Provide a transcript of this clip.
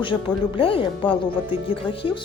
Дуже полюбляє балувати дітлахів.